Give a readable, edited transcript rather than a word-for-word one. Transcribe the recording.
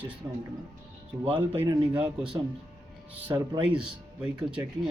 చేస్తూ ఉంటున్నారు. సో వాళ్ళపైన నిఘా కోసం surprise vehicle checking.